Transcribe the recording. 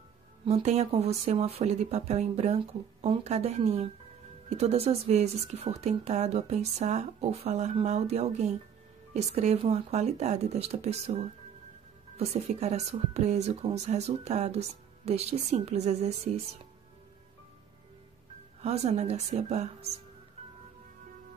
Mantenha com você uma folha de papel em branco ou um caderninho, e todas as vezes que for tentado a pensar ou falar mal de alguém, escreva uma qualidade desta pessoa. Você ficará surpreso com os resultados deste simples exercício. Rosana Garcia Barros.